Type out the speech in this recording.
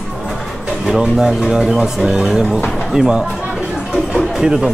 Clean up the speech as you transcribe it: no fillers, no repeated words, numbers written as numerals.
いろんな味がありますね。でも今ヒルトン。